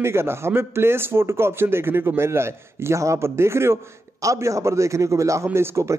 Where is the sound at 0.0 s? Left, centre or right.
Right.